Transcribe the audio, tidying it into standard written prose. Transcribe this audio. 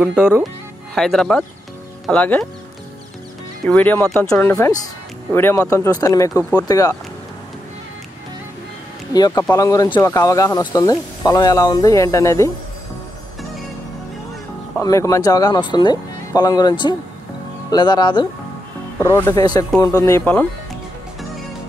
గుంటూరు, హైదరాబాద్. అలాగే ఈ వీడియో మొత్తం చూడండి ఫ్రెండ్స్. వీడియో మొత్తం చూస్తే మీకు పూర్తిగా ఈ యొక్క పొలం గురించి ఒక అవగాహన వస్తుంది. పొలం ఎలా ఉంది ఏంటనేది మీకు మంచి అవగాహన వస్తుంది పొలం గురించి, లేదా రాదు. రోడ్డు ఫేస్ ఎక్కువ ఉంటుంది ఈ పొలం.